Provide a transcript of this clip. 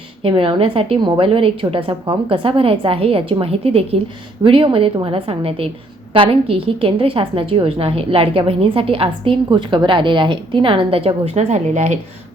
हे मिळवण्यासाठी मोबाईलवर एक छोटासा फॉर्म कसा भरायचा आहे याची माहिती देखील व्हिडिओमध्ये तुम्हाला सांगण्यात येईल, कारण की ही केंद्र शासनाची योजना आहे. लाडक्या बहिणींसाठी आज तीन खुशखबर आलेल्या आहे, तीन आनंदाच्या घोषणा झालेल्या आहेत.